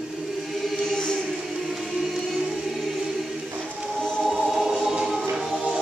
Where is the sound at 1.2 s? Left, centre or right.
Centre.